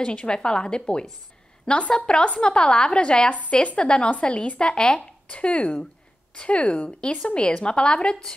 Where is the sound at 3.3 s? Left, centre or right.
Left.